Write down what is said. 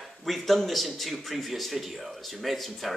We've done this in two previous videos. We made some